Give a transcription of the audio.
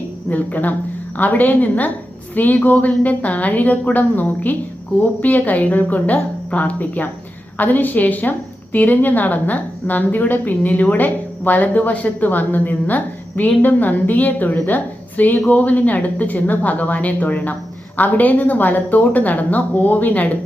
നിൽക്കണം. അവിടെ നിന്ന് ശ്രീകോവിലിന്റെ താഴികക്കുടം നോക്കി കൂപ്പിയ കൈകൾ കൊണ്ട് പ്രാർത്ഥിക്കാം. അതിനുശേഷം തിരിഞ്ഞു നടന്ന് നന്ദിയുടെ പിന്നിലൂടെ വലതുവശത്ത് വന്ന് നിന്ന് വീണ്ടും നന്ദിയെ തൊഴുത് ശ്രീകോവിലിനടുത്ത് ചെന്ന് ഭഗവാനെ തൊഴണം. അവിടെ നിന്ന് വലത്തോട്ട് നടന്ന് ഓവിനടുത്ത്.